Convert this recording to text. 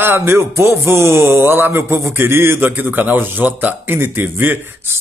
Meu povo! Olá, meu povo querido, aqui do canal JNTV.